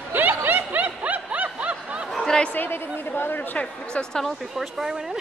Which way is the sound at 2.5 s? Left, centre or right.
Left.